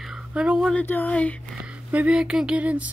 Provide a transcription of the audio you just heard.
I don't want to die. Maybe I can get inside.